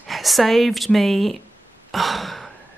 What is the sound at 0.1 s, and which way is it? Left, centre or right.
Speech, centre.